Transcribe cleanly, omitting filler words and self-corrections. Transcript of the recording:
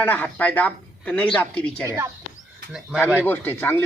हातपाय दाब तर नाही दाबती बिचाऱ्या. चांगली गोष्ट आहे, चांगली.